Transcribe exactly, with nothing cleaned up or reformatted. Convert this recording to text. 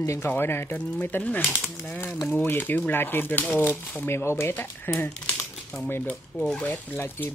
Điện thoại nè, trên máy tính nè. Đó, mình mua về chữ livestream trên ô phần mềm o bê ét á. Phần mềm được o bê ét livestream.